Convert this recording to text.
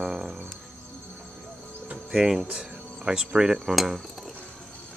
Paint, I sprayed it on a